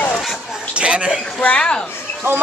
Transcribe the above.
Tanner. Brown.